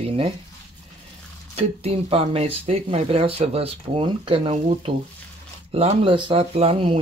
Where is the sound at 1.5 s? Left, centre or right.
Right.